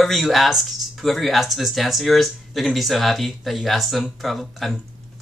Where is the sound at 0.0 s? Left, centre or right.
Centre.